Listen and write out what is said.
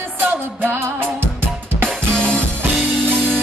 It's all about.